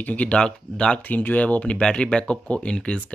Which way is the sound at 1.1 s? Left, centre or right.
Left.